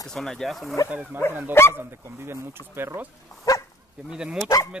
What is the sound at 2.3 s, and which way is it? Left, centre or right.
Speech, right.